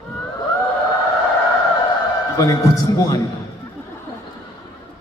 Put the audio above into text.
이번엔 곧 성공하리라.